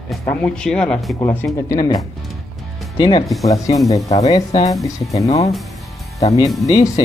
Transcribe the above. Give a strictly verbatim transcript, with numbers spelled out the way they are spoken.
Está muy chida la articulación que tiene, mira. Tiene articulación de cabeza, dice que no. También dice.